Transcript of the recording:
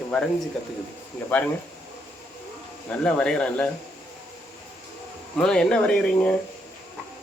வரைஞ்சி கற்றுக்குது. இங்கே பாருங்கள், நல்லா வரைகிறேன்ல. அம்மா, என்ன வரைகிறீங்க?